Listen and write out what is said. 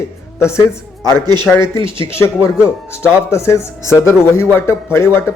तसेच RK शाळेतील शिक्षक वर्ग, स्टाफ तसेच सदर वही वाटप, फळे वाटप.